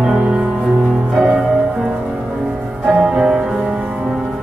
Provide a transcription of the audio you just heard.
(no speech)